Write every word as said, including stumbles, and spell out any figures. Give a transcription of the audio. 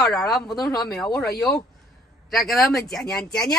到这儿了，不能说没有。我说有，再给他们见见见见。